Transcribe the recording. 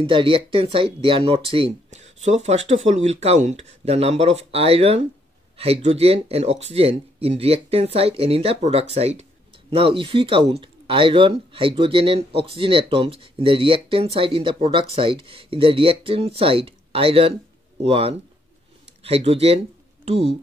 In the reactant side, they are not same. So first of all, we'll count the number of iron, hydrogen and oxygen in reactant side and in the product side. Now if we count iron, hydrogen and oxygen atoms in the reactant side, in the product side, in the reactant side iron 1, hydrogen 2.